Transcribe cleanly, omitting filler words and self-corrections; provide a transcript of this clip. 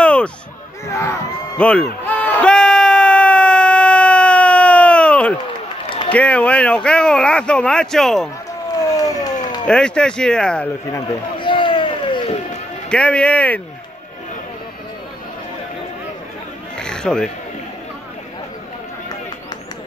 Gol. ¡Gol! ¡Qué bueno! ¡Qué golazo, macho! Este sí es alucinante. ¡Qué bien! Joder.